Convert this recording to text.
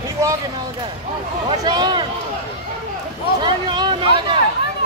Keep walking, Malachi. Watch your arm. Turn your arm, Malachi.